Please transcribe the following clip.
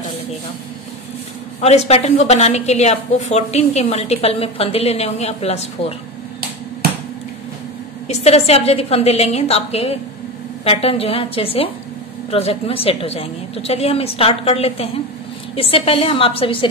लगेगा। और इस पैटर्न को बनाने के लिए आपको 14 के मल्टीपल में फंदे लेने होंगे और +4। इस तरह से आप यदि फंदे लेंगे तो आपके पैटर्न जो है अच्छे से प्रोजेक्ट में सेट हो जाएंगे। तो चलिए हम स्टार्ट कर लेते हैं। इससे पहले हम आप सभी से